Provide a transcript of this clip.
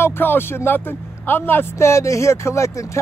Don't cost you nothing. I'm not standing here collecting taxes.